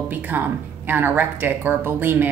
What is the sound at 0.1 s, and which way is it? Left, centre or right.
Speech, right.